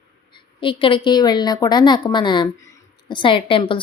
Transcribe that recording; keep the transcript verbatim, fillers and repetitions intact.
ఇక్కడికి వెళ్ళినా కూడా నాకు మన సైడ్ టెంపుల్స్.